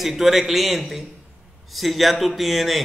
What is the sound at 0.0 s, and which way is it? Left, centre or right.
Speech, centre.